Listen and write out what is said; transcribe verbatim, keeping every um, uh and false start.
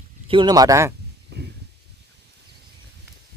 Chứ nó mệt à.